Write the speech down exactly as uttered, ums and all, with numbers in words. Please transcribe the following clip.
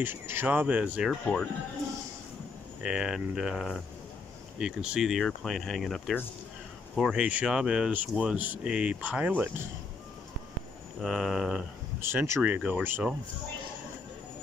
Chavez Airport, and uh, you can see the airplane hanging up there. Jorge Chavez was a pilot uh, a century ago or so.